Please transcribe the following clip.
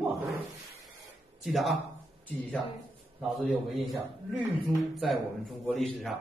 记得啊，记一下，脑子里有个印象，绿珠在我们中国历史上。